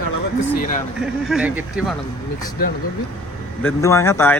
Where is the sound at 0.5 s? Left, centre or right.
Left.